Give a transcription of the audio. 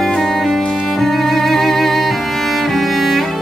(no speech)